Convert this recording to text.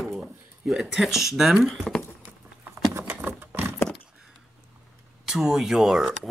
You attach them to your